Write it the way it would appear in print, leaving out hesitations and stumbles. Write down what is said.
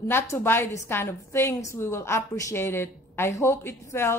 not to buy this kind of things, we will appreciate it. I hope it felt.